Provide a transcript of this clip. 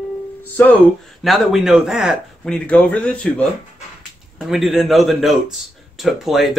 So now that we know that, we need to go over to the tuba, and we need to know the notes to play.